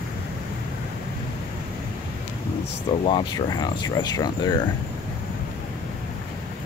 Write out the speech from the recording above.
That's the Lobster House restaurant there.